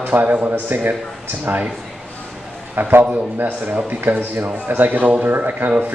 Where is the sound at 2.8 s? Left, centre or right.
Right.